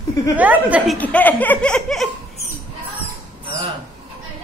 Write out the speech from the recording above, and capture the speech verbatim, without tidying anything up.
हाँ।